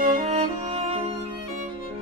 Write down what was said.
(no speech)